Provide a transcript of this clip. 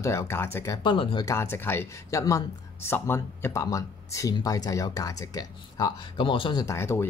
都係有價值嘅，不論佢價值係1蚊、10蚊、100蚊，錢幣就係有價值嘅嚇。咁我相信大家都會。